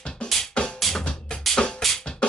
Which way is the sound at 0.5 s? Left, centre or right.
Left.